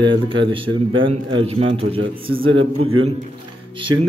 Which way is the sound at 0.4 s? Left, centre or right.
Right.